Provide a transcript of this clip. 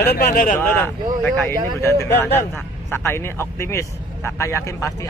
PK ini berjalan dengan lancar. Saka ini optimis, Saka yakin pasti.